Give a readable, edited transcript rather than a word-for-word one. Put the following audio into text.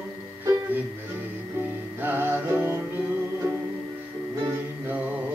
It may be night or noon, we know.